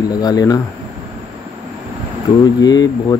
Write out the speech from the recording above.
लगा लेना। तो ये बहुत।